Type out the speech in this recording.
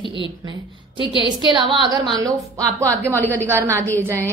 8 में, ठीक है। इसके अलावा अगर मान लो आपको आपके मौलिक अधिकार ना दिए जाएं।